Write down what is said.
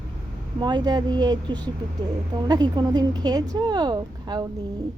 ময়দা দিয়ে চুষি পিঠে তোমরা কি কোনোদিন খেয়েছো? খাওনি।